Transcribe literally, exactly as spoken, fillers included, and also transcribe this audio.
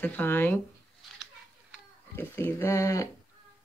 Fine. You can see that.